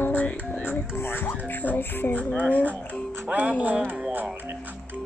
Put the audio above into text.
ช่วยซื้อ Problem one.